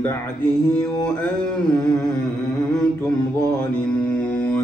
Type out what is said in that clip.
بعده وأنتم ظالمون.